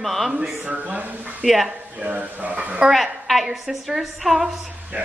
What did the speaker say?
Mom's? Kirkland? Yeah. Yeah, it's Costco. Or at your sister's house? Yeah.